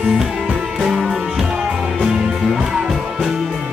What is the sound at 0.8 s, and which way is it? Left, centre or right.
Music, centre.